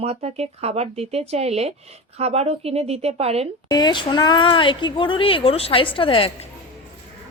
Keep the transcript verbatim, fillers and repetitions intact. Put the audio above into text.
মাতাকে খাবার দিতে চাইলে খাবারও কিনে দিতে পারেন। এ সোনা, এ কি গরু রে? গরুর সাইজটা দেখ।